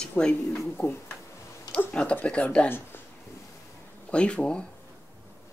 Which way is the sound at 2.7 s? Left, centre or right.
Left.